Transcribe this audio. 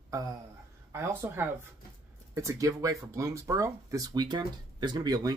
I also have, it's a giveaway for Bloomsboro this weekend. There's going to be a link.